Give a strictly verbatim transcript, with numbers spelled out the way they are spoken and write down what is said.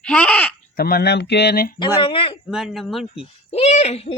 હા. તમારું નામ કયો એને? તમારું નામ? મારું નામ મણકી. હે.